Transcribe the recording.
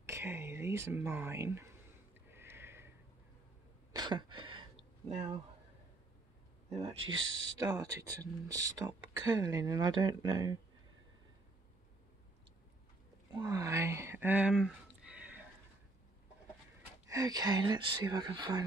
Okay, these are mine. Now, they've actually started to stop curling and I don't know why. Okay, let's see if I can find